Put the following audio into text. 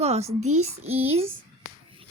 Because this is.